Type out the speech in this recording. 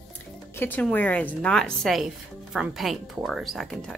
Kitchenware is not safe from paint pourers, I can tell